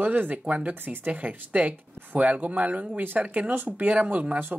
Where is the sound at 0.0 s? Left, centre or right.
Right.